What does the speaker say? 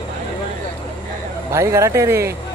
भाई गराटे रे.